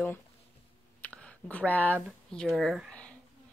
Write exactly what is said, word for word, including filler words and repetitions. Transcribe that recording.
Grab your